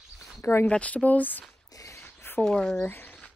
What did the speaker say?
Growing vegetables for